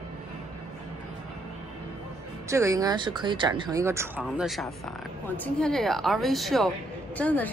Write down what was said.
这个应该是可以展成一个床的沙发。哇，今天这个 RV show 真的是。